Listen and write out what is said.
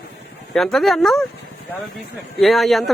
ఎంతది అన్నా? ఎంత?